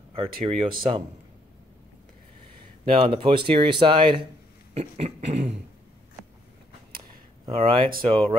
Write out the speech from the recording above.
arteriosum. Now on the posterior side, all right, so